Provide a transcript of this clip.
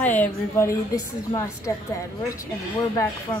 Hi everybody, this is my stepdad Rich, and we're back from